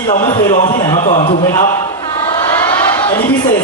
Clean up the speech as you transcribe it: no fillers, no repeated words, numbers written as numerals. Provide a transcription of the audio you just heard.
เราไม่เคยร้องที่ไหนมาก่อนถูกไหมครับ อันนี้พิเศษ